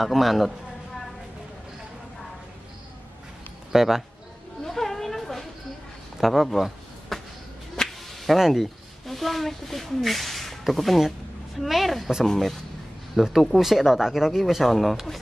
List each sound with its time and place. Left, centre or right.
0.0 s speech: centre
3.7 s speech: centre
4.6 s a sound: centre
7.8 s whip: centre
8.1 s a sound: centre
8.4 s speech: centre
13.2 s speech: centre